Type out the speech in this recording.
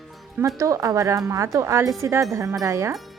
ಮತ್ತು ಅವರ ಮಾತು ಆಲಿಸಿದ ಧರ್ಮರಾಯ.